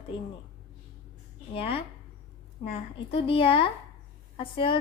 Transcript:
Ini ya. Nah, itu dia hasil.